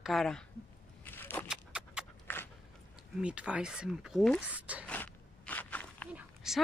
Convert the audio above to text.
Cara. Mit weißem Brust.